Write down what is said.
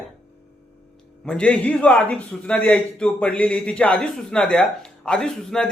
म्हणजे ही जो आधी सूचना द्यायची तो पडलेली, तिची आधी सूचना द्या, आधी सूचना.